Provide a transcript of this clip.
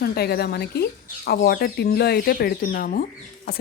ఉంటాయి కదా మనకి, ఆ వాటర్ టిన్లో అయితే పెడుతున్నాము. అసలు.